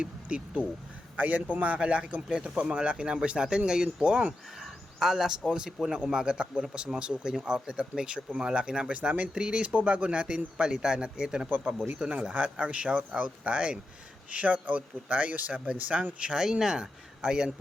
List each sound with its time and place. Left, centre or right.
0.0 s a man's voice: right
4.6 s a sound: centre
5.5 s speech: centre
11.4 s speech: right
11.9 s speech: right
16.3 s speech: centre